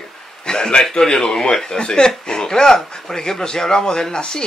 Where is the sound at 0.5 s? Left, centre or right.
Left.